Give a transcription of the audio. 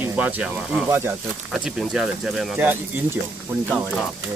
158甲嘛。 158甲。啊，这边遮咧，这边这永久分到的。